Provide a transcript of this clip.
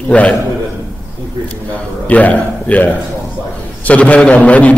Right. With an increasing number of Yeah. Cycles. So depending on when you